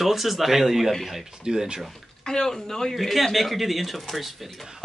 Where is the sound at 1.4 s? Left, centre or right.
Centre.